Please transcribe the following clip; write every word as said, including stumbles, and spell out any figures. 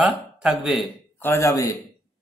থাকবে, করা যাবে।